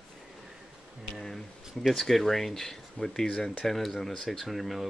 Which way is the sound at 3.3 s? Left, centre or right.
Left.